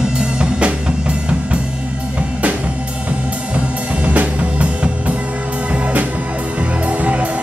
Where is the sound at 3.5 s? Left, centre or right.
Right.